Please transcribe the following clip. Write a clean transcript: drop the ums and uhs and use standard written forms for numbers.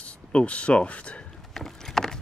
All soft.